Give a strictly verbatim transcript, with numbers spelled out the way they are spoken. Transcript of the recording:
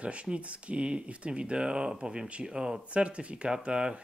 Kraśnicki i w tym wideo opowiem Ci o certyfikatach.